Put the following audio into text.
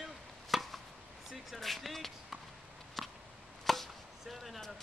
6 out of 6, 7 out of